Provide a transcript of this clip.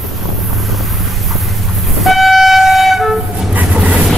(no speech)